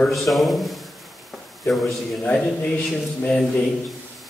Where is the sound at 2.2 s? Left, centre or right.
Left.